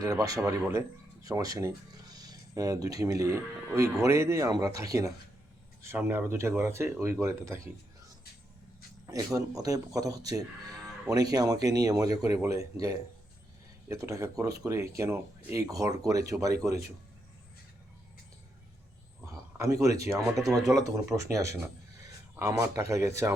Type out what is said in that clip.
বাসা বাড়ি বলে, সমস্যা নেই, দুটি মিলিয়ে ওই ঘরে দিয়ে আমরা থাকি না, সামনে আরও দুটা ঘর আছে, ওই ঘরেতে থাকি। এখন অতএব কথা হচ্ছে, অনেকে আমাকে নিয়ে মজা করে বলে যে এত টাকা খরচ করে কেন এই ঘর করেছো, বাড়ি করেছো। আমি করেছি, আমারটা তোমার জ্বলা তো কোনো প্রশ্নই আসে না। আমার টাকা গেছে।